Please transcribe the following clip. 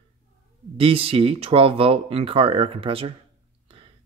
DC 12 volt in-car air compressor.